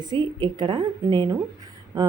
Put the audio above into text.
ఇక్కడ నేను.